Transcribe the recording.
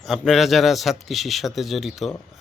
আপনারা যারা ছাদ কৃষির সাথে জড়িত,